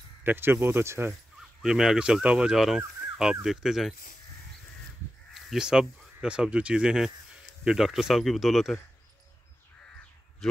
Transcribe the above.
Texture बहुत अच्छा है। ये मैं आगे चलता हुआ जा रहा हूँ, आप देखते जाएं। ये सब का सब जो चीज़ें हैं ये डॉक्टर साहब की बदौलत है। जो।